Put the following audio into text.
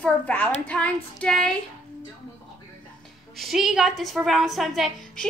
For Valentine's Day. She got this for Valentine's Day. She